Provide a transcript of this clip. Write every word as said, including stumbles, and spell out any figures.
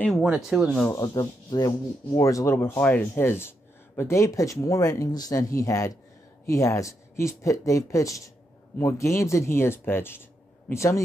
Maybe one or two of them, are, the, their WAR is a little bit higher than his. But they pitched more innings than he had. He has. He's they've pitched more games than he has pitched. I mean, some of